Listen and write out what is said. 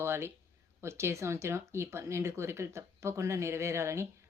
వచ్చే సంవత్సరం ఈ 12 కోరికలు తప్పకుండా నెరవేరాలని.